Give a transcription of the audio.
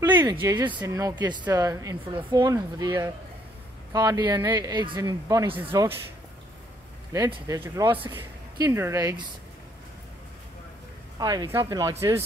Believe in Jesus and not just in for the fun of the candy and eggs and bunnies and such. Clint, there's your classic Kinder eggs. Ivy Captain likes this.